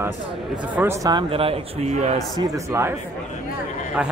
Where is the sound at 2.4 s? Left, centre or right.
Centre.